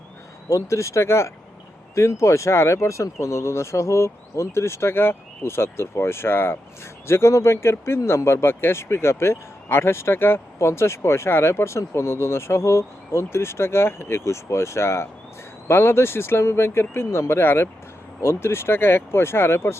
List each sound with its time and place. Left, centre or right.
0.5 s speech: left
7.1 s speech: left